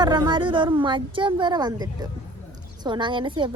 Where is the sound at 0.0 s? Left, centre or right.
Centre.